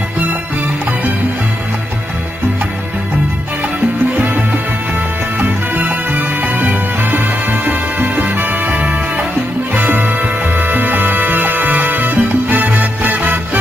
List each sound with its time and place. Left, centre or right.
5.4 s music: right
10.6 s music: right